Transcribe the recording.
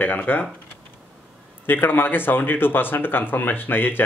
కనుక ఇక్కడ మనకి 72% కన్ఫర్మేషన్ అయ్యే.